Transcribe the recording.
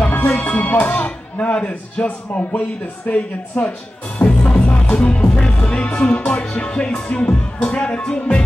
I pray too much. Nah, that's just my way to stay in touch. And sometimes I do procrastinate too much. In case you forgot I do make.